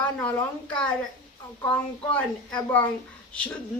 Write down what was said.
অলঙ্কার, কঙ্কন এবং।